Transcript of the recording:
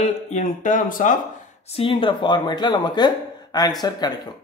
In terms of சின்ற ஃபார்மேட்டில் நமக்கு answer கிடைக்கும்.